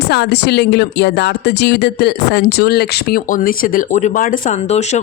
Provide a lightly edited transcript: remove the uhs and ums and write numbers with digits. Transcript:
സാധിച്ചില്ലെങ്കിലും യഥാർത്ഥ ജീവിതത്തിൽ സഞ്ജുവും ലക്ഷ്മിയും ഒന്നിച്ചതിൽ ഒരുപാട് സന്തോഷം.